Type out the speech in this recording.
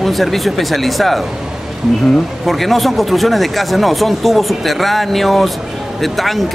Un servicio especializado. Porque no son construcciones de casas, no, son tubos subterráneos, tanques.